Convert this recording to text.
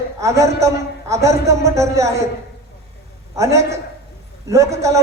आधारस्तंभ ठरले आहेत. अनेक लोककला.